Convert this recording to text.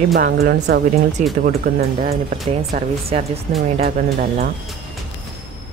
Bank loan സൗകര്യങ്ങൾ ചെയ്തു കൊടുക്കുന്നുണ്ട്. അതിന് പ്രത്യേകം സർവീസ് ചാർജസ് ഒന്നും ഈടാക്കുന്നതല്ല.